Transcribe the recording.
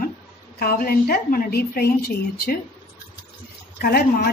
కావాలంటే మనం deep fry చేయొచ్చు. కలర్.